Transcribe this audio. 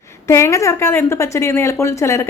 തേങ്ങ ചേർക്കാതെ എന്ത് പച്ചടി എന്ന് ചിലപ്പോൾ ചിലർക്ക്